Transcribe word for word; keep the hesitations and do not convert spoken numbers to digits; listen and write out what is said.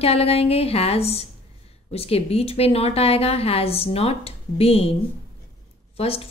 क्या लगाएंगे? हैज, उसके बीच में नॉट आएगा, has not been first.